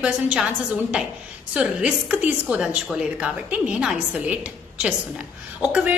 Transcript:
Percent chances ఉంటాయి. So risk తీసుకోదలుచుకోలేదు కాబట్టి నేను ఐసోలేట్ చేస్తున్నాను. ఒకవేళ.